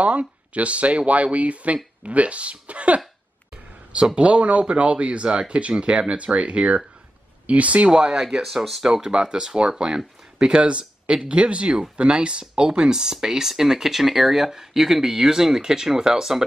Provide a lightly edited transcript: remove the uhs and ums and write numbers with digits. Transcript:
Just say why we think this. So blowing open all these kitchen cabinets right here, you see why I get so stoked about this floor plan. Because it gives you the nice open space in the kitchen area. You can be using the kitchen without somebody